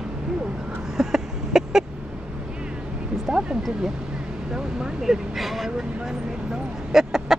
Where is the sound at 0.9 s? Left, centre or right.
Centre.